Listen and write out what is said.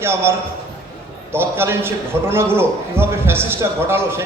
আমার তৎকালীন সে ঘটনাগুলো কীভাবে ফ্যাসিস্টরা ঘটালো সে।